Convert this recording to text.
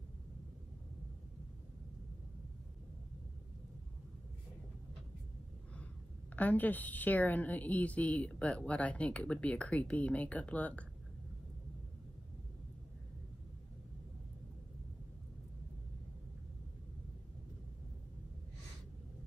I'm just sharing an easy, but what I think it would be a creepy makeup look.